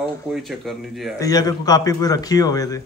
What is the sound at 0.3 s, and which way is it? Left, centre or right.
Speech, centre.